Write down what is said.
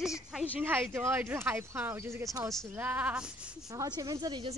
就是担心太多，就是害怕，我就是个臭死啦。然后前面这里就是。